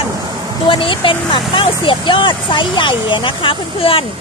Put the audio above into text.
ตัวนี้เป็นหมากเป้าเสียบยอดไซส์ใหญ่นะคะเพื่อนๆ